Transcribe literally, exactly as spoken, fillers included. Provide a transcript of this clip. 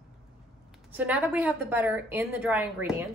So now that we have the butter in the dry ingredients,